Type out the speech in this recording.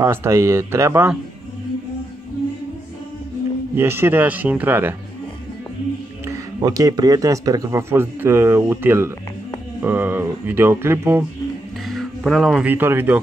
Asta e treaba. Ieșirea și intrarea. Ok, prieteni, sper că v-a fost util videoclipul. Până la un viitor videoclip.